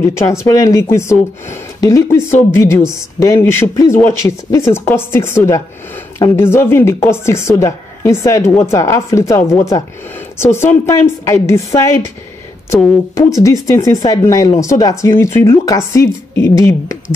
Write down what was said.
The transparent liquid soap, the liquid soap videos, then you should please watch it. This is caustic soda. I'm dissolving the caustic soda inside water, half liter of water. So sometimes I decide to put these things inside nylon so that it will look as if the